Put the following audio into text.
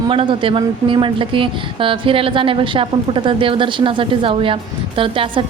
म्हणत होते. मग मी म्हटलं की फिरायला जाण्यापेक्षा आपण कुठं तर देवदर्शनासाठी जाऊया. तर त्यासाठी.